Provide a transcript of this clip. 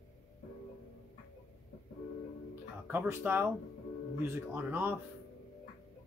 Cover style, music on and off.